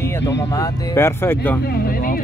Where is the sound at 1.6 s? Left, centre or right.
Left.